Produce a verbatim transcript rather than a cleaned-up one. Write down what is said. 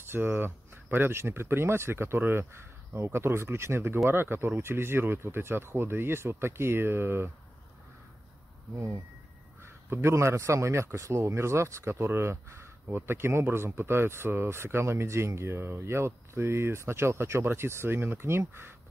Порядочные предприниматели, которые, у которых заключены договора, которые утилизируют вот эти отходы. И есть вот такие, ну, подберу, наверное, самое мягкое слово, мерзавцы, которые вот таким образом пытаются сэкономить деньги. Я вот и сначала хочу обратиться именно к ним.